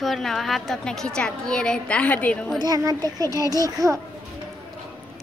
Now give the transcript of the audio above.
छोड़ना, हाथ तो अपना खिंचाती ही रहता है दिन भर। उधर मत देखो, इधर देखो।